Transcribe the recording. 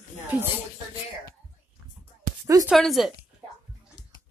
No, it's her dare. Whose turn is it?